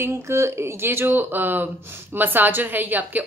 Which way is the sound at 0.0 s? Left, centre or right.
Right.